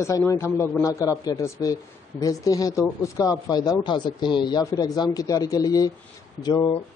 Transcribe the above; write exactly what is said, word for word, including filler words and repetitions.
Assignment हम लोग बनाकर आपके एड्रेस पे भेजते हैं, तो उसका आप फ़ायदा उठा सकते हैं। या फिर एग्ज़ाम की तैयारी के लिए जो।